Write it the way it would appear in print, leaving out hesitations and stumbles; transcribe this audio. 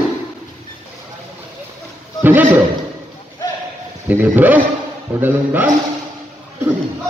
Tenebro. Tenebro for the long bomb.